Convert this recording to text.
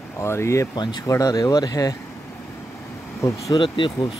और ये पंचकूड़ा रिवर है, खूबसूरत ही खूबसूरत।